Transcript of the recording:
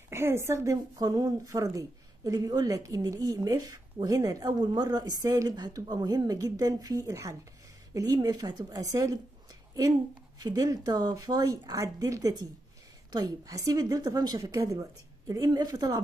إحنا هنستخدم قانون فاراداي اللي بيقول لك ان ال EMF، وهنا لأول مرة السالب هتبقى مهمة جدا في الحل. ال EMF هتبقى سالب N في delta phi على ال delta t. طيب هسيب ال delta phi مش هفكها دلوقتي. ال EMF طالعه.